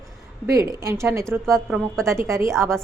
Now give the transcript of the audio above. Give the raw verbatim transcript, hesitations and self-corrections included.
बीड यांच्या नेतृत्वात प्रमुख पदाधिकारी आबासाहेब.